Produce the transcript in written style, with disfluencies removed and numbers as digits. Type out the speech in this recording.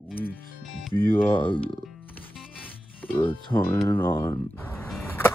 Week's vlog. Turning on.